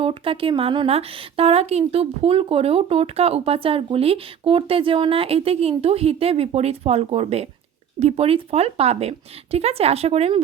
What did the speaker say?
টোটকাকে মানো না, তারা কিন্তু ভুল করেও টোটকা উপাচারগুলি করতে যেও না, এতে কিন্তু হিতে বিপরীত ফল করবে, বিপরীত ফল পাবে। ঠিক আছে, আশা করি আমি।